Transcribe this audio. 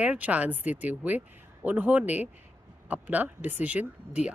Chance देते हुए उन्होंने अपना डिसीजन दिया।